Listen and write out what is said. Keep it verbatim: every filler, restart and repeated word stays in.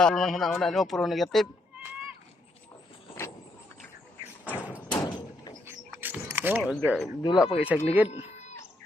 Nang huna-huna nimo puro negative. Oh, dula pa isang ligid.